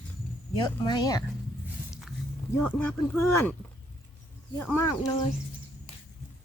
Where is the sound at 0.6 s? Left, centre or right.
Centre.